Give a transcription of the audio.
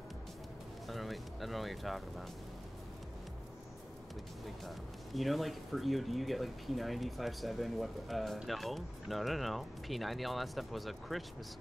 I don't know what you're talking about. What are you talking about? You know, like for EOD, you get like P90, 57, what? No. P90, all that stuff was a Christmas.